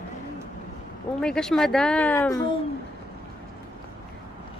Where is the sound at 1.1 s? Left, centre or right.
Centre.